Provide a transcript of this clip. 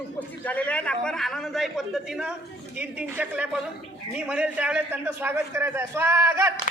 उपस्थित झालेले आहेत. आपण आनंददायी पद्धतीनं तीन तीनच्या क्लॅपासून मी म्हणेल त्यावेळेस त्यांचं स्वागत करायचं आहे. स्वागत.